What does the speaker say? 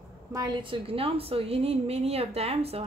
My little gnome, so you need many of them. So